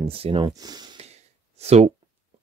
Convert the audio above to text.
You know. So.